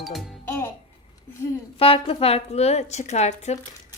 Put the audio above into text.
Evet. Farklı farklı çıkartıp.